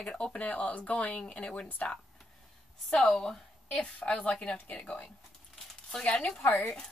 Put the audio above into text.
I could open it while it was going and it wouldn't stop. So, if I was lucky enough to get it going. So we got a new part.